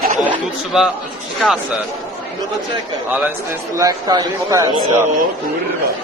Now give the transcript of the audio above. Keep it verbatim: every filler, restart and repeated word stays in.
O, tu trzeba rzucić kasę. No to czekaj. Ale jest, jest lekka impotencja. O kurwa.